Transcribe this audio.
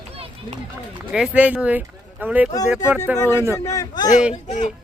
Guys, നമ്മള് കുതിരപ്പുറത്ത് പോകുന്നു. ഏയ് ഏയ്.